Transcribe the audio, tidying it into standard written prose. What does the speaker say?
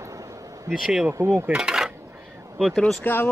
Dicevo, comunque, oltre lo scavo.